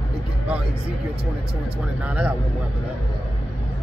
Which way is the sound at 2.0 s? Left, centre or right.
Centre.